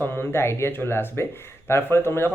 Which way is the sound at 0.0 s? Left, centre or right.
Left.